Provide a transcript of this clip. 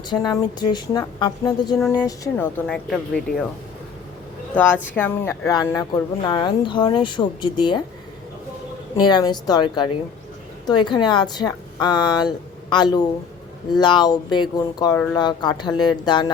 আছেন? আমি তৃষ্ণা, আপনাদের জন্য নিয়ে এসেছি নতুন একটা ভিডিও। তো আজকে আমি রান্না করব নানান ধরনের সবজি দিয়ে নিরামিষ তরকারি। তো এখানে আছে আলু, লাউ, বেগুন, করলা, কাঁঠালের দানা।